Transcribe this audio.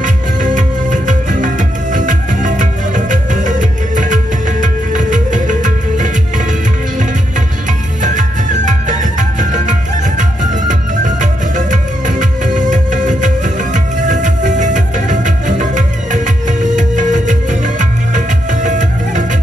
(no speech)